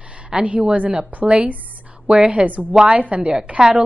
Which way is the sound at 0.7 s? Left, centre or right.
Right.